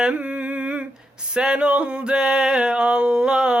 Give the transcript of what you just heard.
Sen ol de Allah.